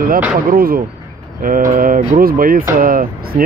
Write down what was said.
Да, по грузу. Груз боится снега.